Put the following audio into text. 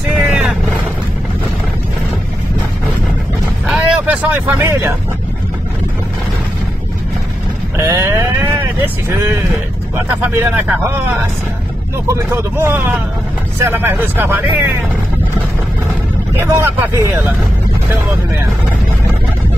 Aí, o pessoal em família. É, desse jeito. Bota a família na carroça, não come todo mundo, sela mais dois cavalinhos. E vão lá pra vila, tem um movimento.